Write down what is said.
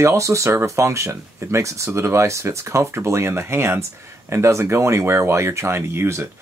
They also serve a function. It makes it so the device fits comfortably in the hands and doesn't go anywhere while you're trying to use it.